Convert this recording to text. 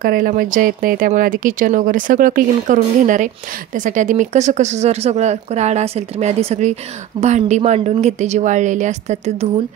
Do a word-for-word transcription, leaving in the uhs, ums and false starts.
करायला मज्जा येत नाही. त्यामुळे आधी किचन वगैरे सगळं क्लीन करून घेणार आहे. त्यासाठी आधी मी कसं कसं जर सगळं राडा असेल तर मी आधी सगळी भांडी मांडून घेते, जी वाळलेली असतात ते धुवून.